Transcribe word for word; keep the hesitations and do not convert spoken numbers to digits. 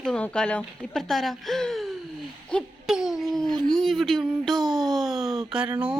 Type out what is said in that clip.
നോക്കാലോ. ഇപ്പുറത്താരാ? കുട്ടു, നീ ഇവിടെ ഉണ്ടോ? കാരണോ.